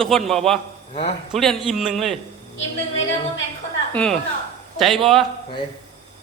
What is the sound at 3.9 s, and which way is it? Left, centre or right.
A man's voice, centre.